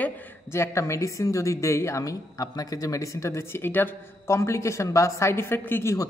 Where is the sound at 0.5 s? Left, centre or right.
Left.